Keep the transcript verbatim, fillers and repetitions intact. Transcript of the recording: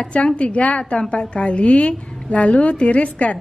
Kacang tiga atau empat kali, lalu tiriskan.